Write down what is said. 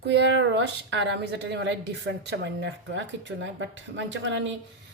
কুয়ার রস আর আমি যেটা মালাই ডিফারেন্ট, সামান্য একটু, আর কিছু নাই। বাট মানুষ আমি।